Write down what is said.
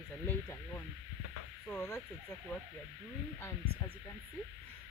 Later on. So that's exactly what we are doing, and as you can see,